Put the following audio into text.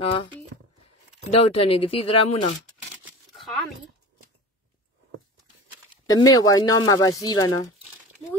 Doctor န့ၣ် ကသံၣ်သရၣ်မုၣ်နီၤ. တမ့ၢ်ပှၤကညီမၤပှၤစံဘၣ်နီၤ.